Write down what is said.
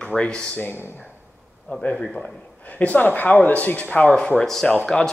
Embracing of everybody. It's not a power that seeks power for itself. God's